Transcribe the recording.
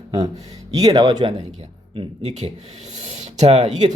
이게 나와줘야 한다는 얘기야. 이렇게. 자, 이게.